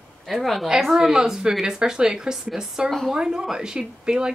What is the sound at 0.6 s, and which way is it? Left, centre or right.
A woman's voice, centre.